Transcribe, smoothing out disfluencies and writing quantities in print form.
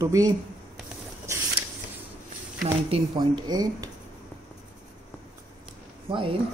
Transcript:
To be 19.8, while